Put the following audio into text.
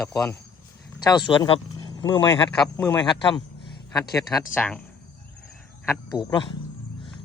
ตะกอน ชาวสวนครับ มือไม้หัดครับ มือไม้หัดทำ หัดเฮ็ดหัดสร้าง หัดปลูกเนาะ